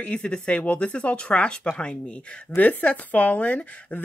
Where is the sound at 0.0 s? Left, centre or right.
Left.